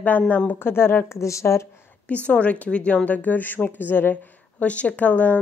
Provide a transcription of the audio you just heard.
Benden bu kadar arkadaşlar. Bir sonraki videomda görüşmek üzere. Hoşça kalın.